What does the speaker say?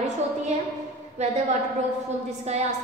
बारिश होती है। Whether water drops from the sky.